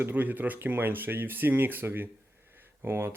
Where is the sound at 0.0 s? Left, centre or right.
Right.